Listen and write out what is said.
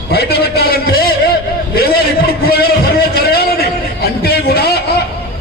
బయట పెట్టాలంటే, లేదా ఇప్పుడు కులగణన సర్వే జరగాలని అంటే కూడా.